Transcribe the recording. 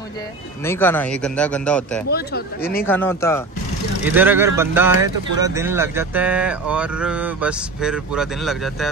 नहीं खाना, ये गंदा गंदा होता है, ये नहीं खाना होता। इधर अगर बंदा आए तो पूरा दिन लग जाता है और बस फिर पूरा दिन लग जाता है।